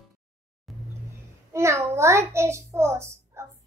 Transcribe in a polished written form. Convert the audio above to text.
Now, what is force? A